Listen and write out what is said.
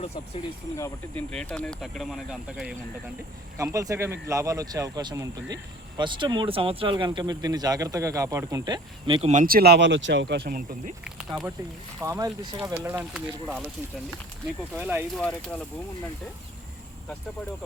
Subsidy ఇస్తుంది కాబట్టి దీని రేట్ అనేది తగ్గడం అనేది అంతగా ఏమి ఉండదండి. కంపల్సరీగా మీకు లాభాలు వచ్చే అవకాశం ఉంటుంది. ఫస్ట్ 3 సంవత్సరాలు కనుక మీరు దీన్ని జాగ్రత్తగా కాపాడుకుంటే మీకు మంచి లాభాలు వచ్చే అవకాశం ఉంటుంది. కాబట్టి పామాయిల్ దిశగా వెళ్ళడానికి మీరు కూడా ఆలోచించండి. మీకు ఒకవేళ 5-6 ఎకరాల భూమి ఉందంటే కష్టపడి ఒక